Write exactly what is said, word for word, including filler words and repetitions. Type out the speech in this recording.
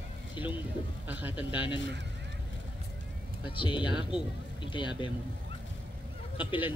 Silong pakatandanan mu. Patse yaku ing kayabe mu. Kapilan.